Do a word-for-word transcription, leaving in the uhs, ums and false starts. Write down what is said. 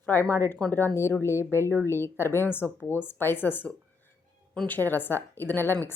Fry ಮಾಡಿ ಇಟ್ಕೊಂಡಿರೋ ನೀರುಳ್ಳಿ, ಬೆಳ್ಳುಳ್ಳಿ, ಕರಿಬೇವಿನ ಸೊಪ್ಪು, ಸ್ಪೈಸಸ್ಸು, ಹುಣಸೆ ರಸ ಇದನ್ನೆಲ್ಲ ಮಿಕ್ಸ್.